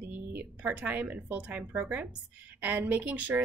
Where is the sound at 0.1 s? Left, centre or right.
Right.